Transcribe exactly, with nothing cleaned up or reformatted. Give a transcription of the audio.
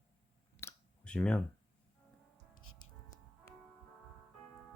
보시면.